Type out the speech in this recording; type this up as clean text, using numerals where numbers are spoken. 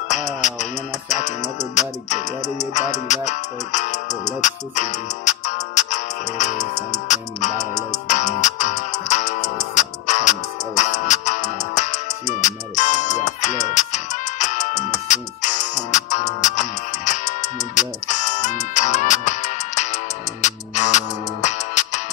When I shocking everybody, get ready, your body that quick. Electricity. Say something about electricity. Say something. Thomas Edison. Nah, she on medicine. Yeah, fluorescent. I'm a sense. I'm a blessed. I'm a.